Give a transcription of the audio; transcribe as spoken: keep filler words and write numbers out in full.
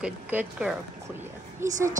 Good, good girl, Clea. You're such